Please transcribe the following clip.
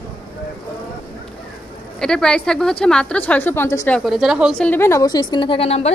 এটার প্রাইস থাকবে হচ্ছে মাত্র 650 টাকা করে। যারা হোলসেল নেবেন অবশ্যই স্ক্রিনে থাকা নাম্বারে।